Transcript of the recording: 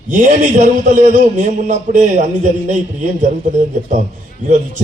ఏమీ జరుగుతలేదు, మేమున్నప్పుడే అన్ని జరిగినాయి, ఇప్పుడు ఏం జరుగుతలేదు అని చెప్తాం. ఈరోజు.